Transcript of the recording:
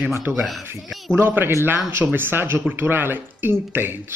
Cinematografica. Un'opera che lancia un messaggio culturale intenso.